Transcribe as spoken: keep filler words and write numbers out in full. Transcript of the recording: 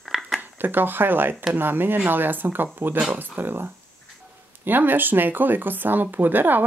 To je kao highlighter namijenjen, ali ja sam kao puder ostavila. Imam još nekoliko samo pudera. Ovo